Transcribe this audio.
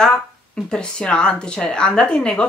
Impressionante, cioè andate in negozio.